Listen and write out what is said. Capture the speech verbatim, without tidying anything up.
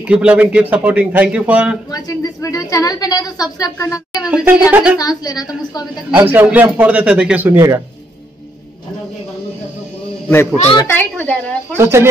Keep loving, keep supporting. Thank you for watching this video. Channel पे नए तो subscribe करना। मैं मुझे सांस ले रहा था, उसको अभी तक। अब इसका उंगली हम फोड़ देते हैं, देखिए सुनिएगा, नहीं फूटेगा, टाइट हो जा रहा है। तो चलिए।